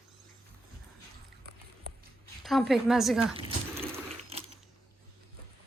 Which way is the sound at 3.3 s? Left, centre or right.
Centre.